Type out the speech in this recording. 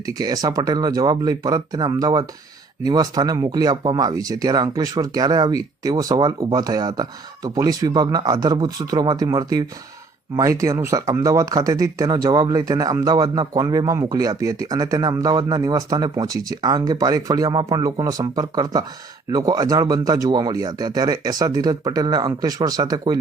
હતી કે એસા પટેલનો જવાબ લઈ પરત તેને અમદાવાદ નિવાસસ્થાને મોકલી આપવામાં આવી છે. ત્યારે અંકલેશ્વર ક્યારે આવી તેવો સવાલ ઊભા થયા હતા. તો પોલીસ વિભાગના આધારભૂત સૂત્રોમાંથી મળતી માહિતી અનુસાર અમદાવાદ ખાતેથી જ તેનો જવાબ લઈ તેને અમદાવાદના કોન્વેમાં મોકલી આપી હતી અને તેને અમદાવાદના નિવાસસ્થાને પહોંચી છે. આ અંગે પારેખ ફળિયામાં પણ લોકોનો સંપર્ક કરતા લોકો અજાણ બનતા જોવા મળ્યા હતા. ત્યારે એસા ધીરજ પટેલને અંકલેશ્વર સાથે કોઈ